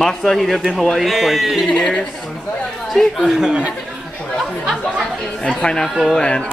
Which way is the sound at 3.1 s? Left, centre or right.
Centre.